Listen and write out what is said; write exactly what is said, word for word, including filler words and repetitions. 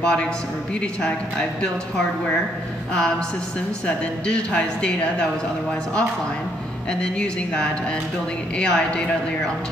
Robotics or beauty tech, I've built hardware um, systems that then digitize data that was otherwise offline, and then using that and building an A I data layer on